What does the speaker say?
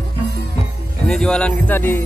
Ini jualan kita di